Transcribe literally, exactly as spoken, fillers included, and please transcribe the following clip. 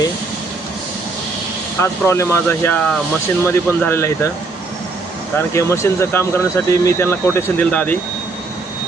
हाच प्रॉब्लेम माझा ह्या मशीनमध्ये पण झालेला आहे इथं, कारण की मशीनचं काम करण्यासाठी मी त्यांना कोटेशन दिलं होतं आधी.